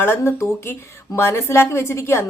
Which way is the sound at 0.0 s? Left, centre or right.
Left.